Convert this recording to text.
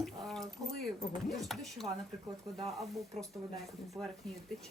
Коли дощова, наприклад, вода або просто вода, яка по поверхні тече.